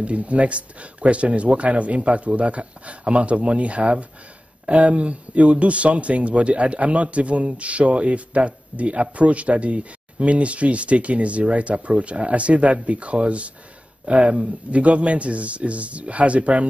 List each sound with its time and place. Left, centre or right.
0.0 s a man's voice: right